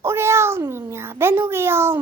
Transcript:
Oraya almayayım ya. Ben oraya almayayım.